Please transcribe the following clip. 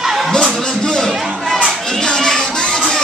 Let's do it.